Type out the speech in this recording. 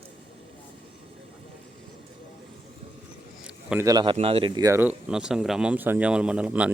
కొణిదెల హరినాథ్ రెడ్డి గారు, నొస్సం గ్రామం, సంజామల మండలం,